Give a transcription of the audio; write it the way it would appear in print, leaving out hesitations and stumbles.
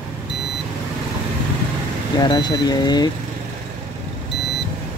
11.1।